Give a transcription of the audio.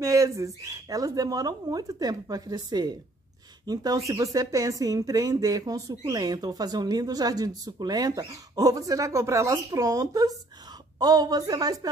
Meses. Elas demoram muito tempo para crescer. Então, se você pensa em empreender com suculenta ou fazer um lindo jardim de suculenta, ou você já compra elas prontas, ou você vai esperar.